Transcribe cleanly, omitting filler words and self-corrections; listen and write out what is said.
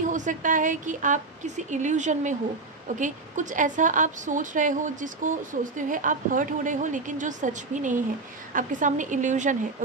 हो सकता है कि आप किसी इल्यूजन में हो, ओके, कुछ ऐसा आप सोच रहे हो जिसको सोचते हुए आप हर्ट हो रहे हो, लेकिन जो सच भी नहीं है, आपके सामने इल्यूजन है।